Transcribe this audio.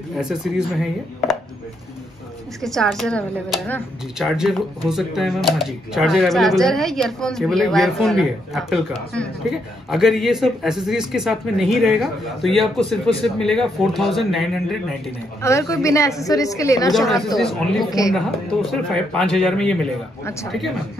Accessories में है ये। इसके चार्जर अवेलेबल है ना? जी, चार्जर हो सकता है मैम। हाँ जी, चार्जर अवेलेबल है, ईयरफोन केवल ईयरफोन भी है एप्पल का। ठीक है, अगर ये सब एसेसरीज के साथ में नहीं रहेगा तो ये आपको सिर्फ और सिर्फ मिलेगा 4999। अगर कोई बिना एसेसरीज के लेना चाहे तो only phone रहा तो सिर्फ 5000 में ये मिलेगा। अच्छा, ठीक है मैम।